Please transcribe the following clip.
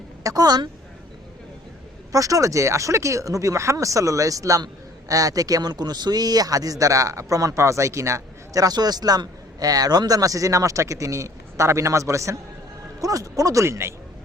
এখন প্রশ্ন হলো যে আসলে কি নবী মুহাম্মদ সাল্লাল্লাহু আলাইহি ইসলাম থেকে এমন কোনো সহিহ হাদিস দ্বারা প্রমাণ পাওয়া যায় কিনা যে রাসূল ইসলাম রমজান মাসে যে নামাজটাকে তিনি তারাবি নামাজ বলেছেন, কোনো দলিল নাই।